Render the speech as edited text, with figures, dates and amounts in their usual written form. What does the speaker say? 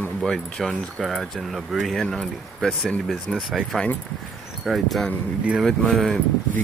My boy John's Garage in Laborie here now, the best in the business I find. Right, and dealing with my